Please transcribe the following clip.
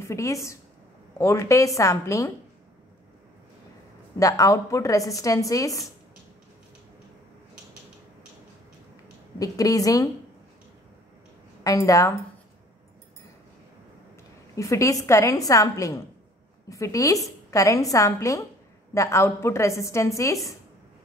If it is voltage sampling, the output resistance is decreasing, and if it is current sampling, the output resistance is